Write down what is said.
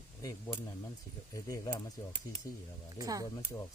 เลขบนน่ะมันสิเอ้ยเลขล่างมันสิออก44แล้วว่าเลขบนมันสิออก